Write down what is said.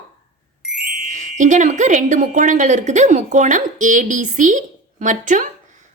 இங்கே நமக்கு ரெண்டு முக்கோணங்கள் இருக்குது. முக்கோணம் ADC மற்றும்